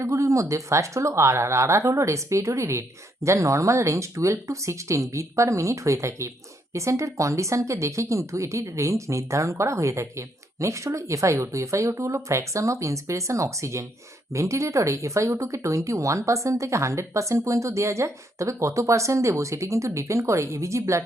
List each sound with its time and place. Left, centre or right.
0.0 s speech: right